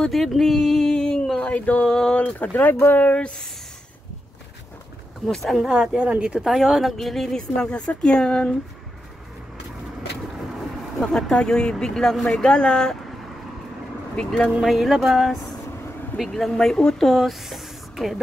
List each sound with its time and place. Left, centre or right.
0.1 s speech: centre
1.4 s a sound: left
1.9 s speech: centre
2.1 s a sound: left
2.5 s speech: left
3.0 s speech: left
5.2 s speech: centre
5.6 s a woman's voice: centre
6.4 s speech: centre
11.0 s speech: centre
14.1 s speech: centre
14.6 s speech: centre
16.3 s speech: centre
17.1 s speech: centre